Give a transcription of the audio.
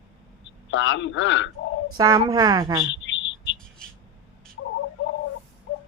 35 35ค่ะ